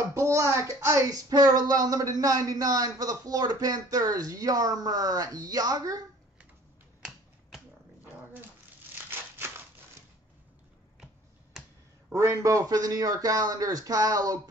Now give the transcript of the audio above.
Black Ice Parallel, number to 99 for the Florida Panthers, Jaromir Jagr. Rainbow for the New York Islanders, Kyle.